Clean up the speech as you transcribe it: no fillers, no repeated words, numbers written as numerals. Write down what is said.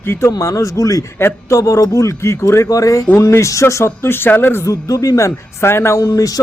শিক্ষিত মানুষগুলি এত বড় ভুল কি করে করে? 1970 সালের যুদ্ধ বিমান চায়না 1900।